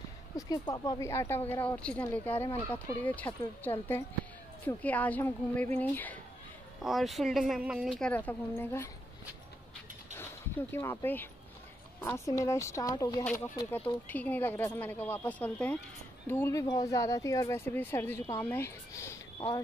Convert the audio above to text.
उसके पापा भी आटा वगैरह और चीज़ें लेके आ रहे हैं। मैंने कहा थोड़ी देर छत पर चलते हैं, क्योंकि आज हम घूमे भी नहीं और फील्ड में मन नहीं कर रहा था घूमने का, क्योंकि वहाँ पे आज से मेला स्टार्ट हो गया हल्का फुल्का, तो ठीक नहीं लग रहा था। मैंने कहा वापस चलते हैं। धूल भी बहुत ज़्यादा थी और वैसे भी सर्दी जुकाम है और।